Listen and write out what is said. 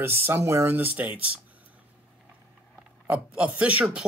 Somewhere in the States. A Fisher.